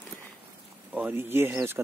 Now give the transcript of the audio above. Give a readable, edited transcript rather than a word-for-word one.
और ये है इसका।